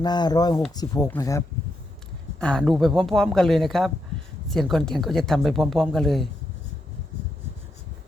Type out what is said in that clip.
หน้า166นะครับ ดูไปพร้อม ๆ กันเลยนะครับเซียนขอนแก่นก็จะทำไปพร้อม ๆ กันเลย